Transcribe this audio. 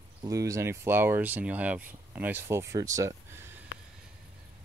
lose any flowers and you'll have a nice full fruit set.